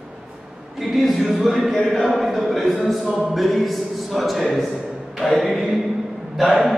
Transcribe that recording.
It is usually carried out in the presence of base such as pyridine,